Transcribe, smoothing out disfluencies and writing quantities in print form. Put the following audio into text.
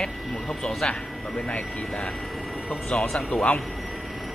Một hốc gió giả, và bên này thì là hốc gió sang tổ ong.